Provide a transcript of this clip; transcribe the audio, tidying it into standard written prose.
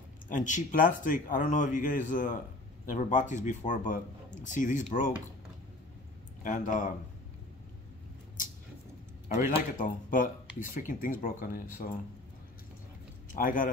And cheap plastic, I don't know if you guys ever bought these before, but see, these broke. And I really like it though, but these freaking things broke on it, so I gotta